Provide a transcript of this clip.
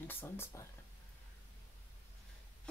Sunspot.